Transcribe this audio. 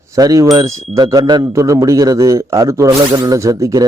சரி வர்ஸ், இந்த கண்டனத்துடன் முடிகிறது. அடுத்த ஒரு நல்ல கண்டனம் சந்திக்கிறேன்.